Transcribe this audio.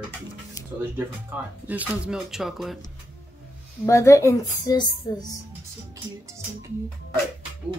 So there's different kinds. This one's milk chocolate. Brother and sisters. So cute, so cute. All right. Ooh.